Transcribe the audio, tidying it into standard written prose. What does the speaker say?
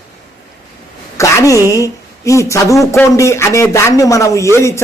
కానీ ఈ చదువుకోండి అనే దాన్ని మనం ఏది